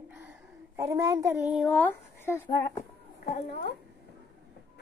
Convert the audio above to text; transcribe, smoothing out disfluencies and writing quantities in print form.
Περιμένετε λίγο, σας παρακαλώ.